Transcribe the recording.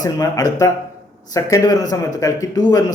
cinema അടുത്ത second വരുന്ന സമയത്ത്, കൽക്കി 2 വരുന്ന